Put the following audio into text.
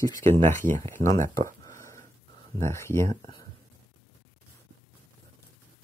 Puisqu'elle n'a rien, elle n'en a pas. N'a rien.